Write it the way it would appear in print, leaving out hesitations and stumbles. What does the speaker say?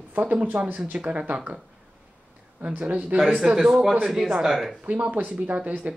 Foarte mulți oameni sunt cei care atacă. Înțelegi? Deci există Care să te două scoată din posibilitate. stare. Prima posibilitate este